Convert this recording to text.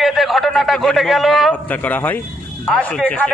যে ঘটনাটা ঘটে গেল, হত্যা করা হয়। আজকে।